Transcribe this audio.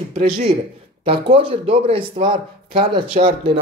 Prežive. Također dobra je stvar kada chart ne